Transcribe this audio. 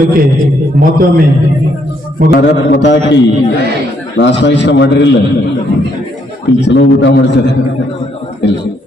ಮತ್ತೊಮ್ಮೆ. ಭಾರತ್ ಮಾತಾ ಕಿ. ನಾಷ್ಟಾ ಇಷ್ಟ ಮಾಡ್ರಿಲ್ಲ? ಇಲ್ಲಿ ಚಲೋ ಊಟ ಮಾಡ್ತಾರೆ ಇಲ್ಲ.